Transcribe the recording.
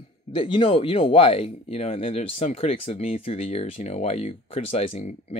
You know why, you know, and then there's some critics of me through the years, you know, why you criticizing